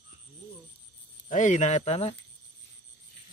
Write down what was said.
Ayo dina etana.